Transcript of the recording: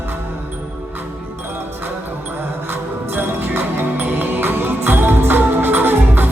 ตามเธอเข้ามาทั้งคืนอย่างนี้เธอทำไม